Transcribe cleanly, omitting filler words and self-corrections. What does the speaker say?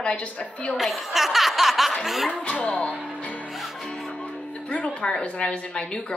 But I feel like brutal. The brutal part was that I was in my New Girl.